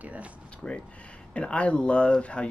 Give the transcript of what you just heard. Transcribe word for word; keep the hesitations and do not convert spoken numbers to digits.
Do this. That's great. And I love how